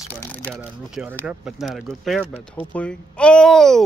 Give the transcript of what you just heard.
One, I got a rookie autograph, but not a good player, but hopefully. Oh!